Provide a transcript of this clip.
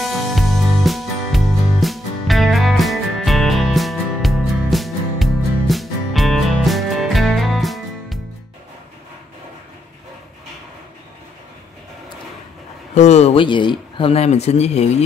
Thưa quý vị, hôm nay mình xin giới thiệu với